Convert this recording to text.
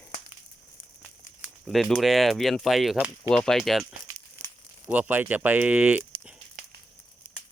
ได้ดูแลเวียนไฟอยู่ครับ กลัวไฟจะไป